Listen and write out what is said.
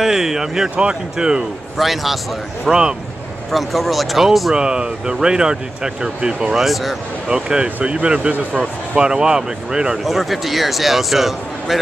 Hey, I'm here talking to Brian Hossler. From Cobra Electronics. Cobra, the radar detector people, right? Yes, sir. Okay, so you've been in business for quite a while making radar detectors. Over 50 years, yeah. Okay. So radar